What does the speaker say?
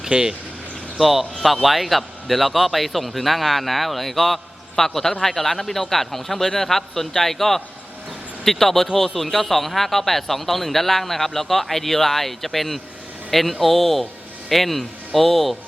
เค ก็ฝากไว้กับเดี๋ยวเราก็ไปส่งถึงหน้างานนะแล้วก็ฝากกดทักทายกับร้านนักบินอวกาศของช่างเบิร์ดด้วยนะครับ สนใจก็ ติดต่อเบอร์โทร 092598 2 1 ด้านล่างนะครับ แล้วก็ ID Line จะเป็น NO NO.